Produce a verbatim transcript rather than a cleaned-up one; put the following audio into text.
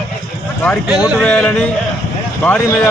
వారికి ఓటు వేయాలని భారీ మెజార్టీ.